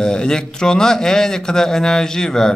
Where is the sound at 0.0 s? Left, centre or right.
Centre.